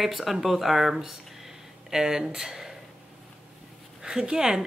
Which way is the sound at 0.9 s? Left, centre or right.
Centre.